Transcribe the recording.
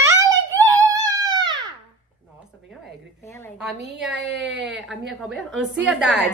Alegria! Nossa, bem alegre. Bem alegre. A minha é qual mesmo? Ansiedade.